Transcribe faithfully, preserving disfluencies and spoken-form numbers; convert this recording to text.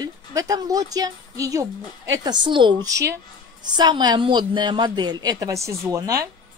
В этом лоте ее, это Слоучи, самая модная модель этого сезона.